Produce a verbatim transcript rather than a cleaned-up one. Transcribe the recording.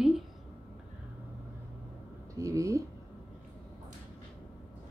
T V.